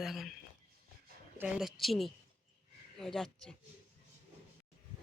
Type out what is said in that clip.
দেখেন, চিনি যাচ্ছে।